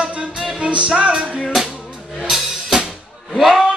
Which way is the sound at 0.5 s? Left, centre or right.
Right.